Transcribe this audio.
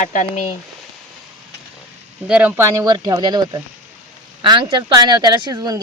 आणि मी गरम पाणी वर ठेवलेलं होतं, अंगच्याच पाण्यावर त्याला शिजवून.